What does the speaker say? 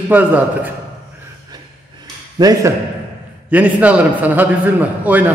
Çıkmazdı artık. Neyse. Yenisini alırım sana. Hadi üzülme. Oyna.